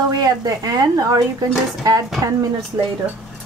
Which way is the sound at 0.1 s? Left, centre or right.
Right.